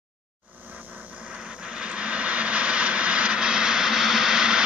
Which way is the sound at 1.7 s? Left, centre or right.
Right.